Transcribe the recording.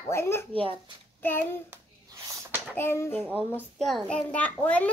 One. Yeah. Then almost done. Then that one.